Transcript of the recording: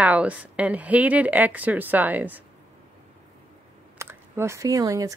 House and hated exercise. I have a feeling it's